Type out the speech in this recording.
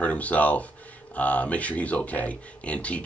Hurt himself, make sure he's okay, and teach.